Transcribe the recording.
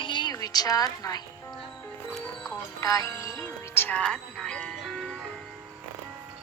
विचार नाही, कोणताही विचार नाही.